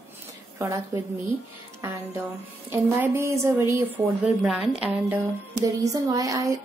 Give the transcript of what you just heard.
Product with me, and NYBae is a very affordable brand, and the reason why I